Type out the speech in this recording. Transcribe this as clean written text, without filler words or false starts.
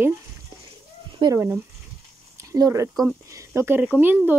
Pero bueno, lo que recomiendo.